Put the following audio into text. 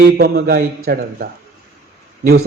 దీపముగా ఇచ్చాడంట. నీవు.